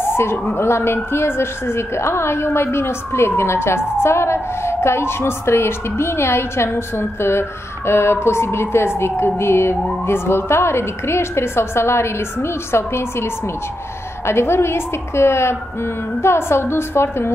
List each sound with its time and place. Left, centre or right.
0.1 s emergency vehicle: left
0.6 s a woman's voice: left